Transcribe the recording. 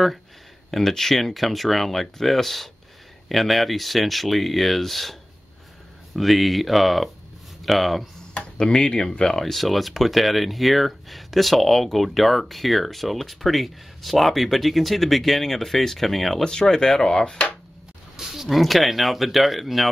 And the chin comes around like this, and that essentially is the medium value. So let's put that in here. This will all go dark here, so it looks pretty sloppy, but you can see the beginning of the face coming out. Let's dry that off. Okay, now